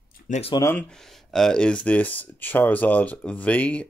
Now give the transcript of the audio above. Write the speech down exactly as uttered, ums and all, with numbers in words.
Next one on uh, is this Charizard V.